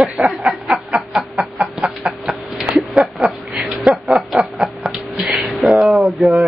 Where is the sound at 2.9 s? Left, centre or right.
Centre.